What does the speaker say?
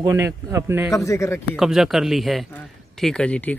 ने अपने कब्जे कर रखी है। कब्जा कर ली है। हाँ। ठीक है जी, ठीक।